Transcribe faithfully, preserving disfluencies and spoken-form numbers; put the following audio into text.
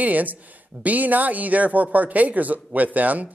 Be not ye therefore partakers with them.